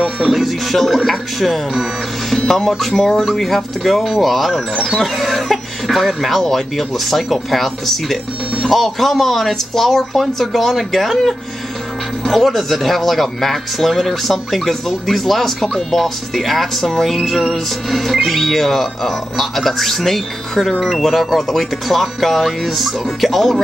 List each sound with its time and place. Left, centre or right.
0.3 s speech: centre